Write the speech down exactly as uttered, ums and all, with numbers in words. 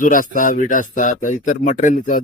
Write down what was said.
मजूर असतात, वीट असतात, इतर मटेरियल.